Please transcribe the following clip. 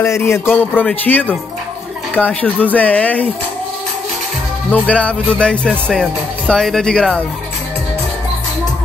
Galerinha, como prometido, caixas do ZR no grave do 1060, saída de grave.